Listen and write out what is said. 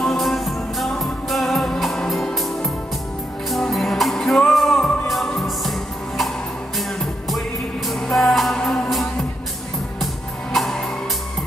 Is a number. Come here, call me up and say, been awake about a week.